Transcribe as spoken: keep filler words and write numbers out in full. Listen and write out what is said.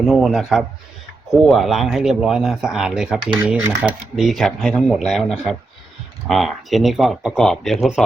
โน่นะครับ คั่วล้างให้เรียบร้อยนะสะอาดเลยครับทีนี้นะครับ recap ให้ทั้งหมดแล้วนะครับ อ่าทีนี้ก็ประกอบเดี๋ยวทดสอบ